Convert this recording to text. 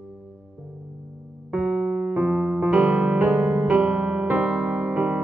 (no speech)